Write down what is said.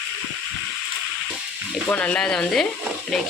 இப்போது நல்லா இதை வந்து அப்படியே.